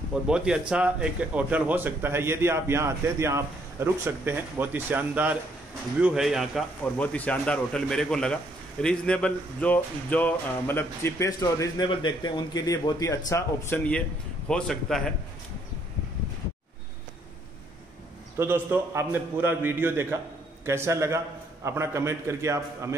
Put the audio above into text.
और बहुत ही अच्छा एक होटल हो सकता है। यदि आप यहाँ आते हैं तो यहाँ आप रुक सकते हैं। बहुत ही शानदार व्यू है यहाँ का और बहुत ही शानदार होटल मेरे को लगा। रीजनेबल जो मतलब चीपेस्ट और रीजनेबल देखते हैं उनके लिए बहुत ही अच्छा ऑप्शन ये हो सकता है। तो दोस्तों आपने पूरा वीडियो देखा, कैसा लगा अपना कमेंट करके आप हमें।